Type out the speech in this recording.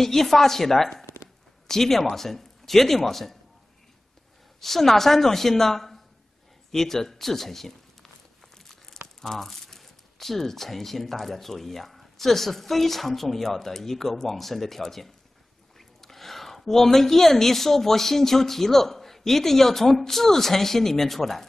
一发起来，即便往生，决定往生。是哪三种心呢？一则至诚心，至诚心，大家注意啊，这是非常重要的一个往生的条件。我们厌离娑婆，心求极乐，一定要从至诚心里面出来。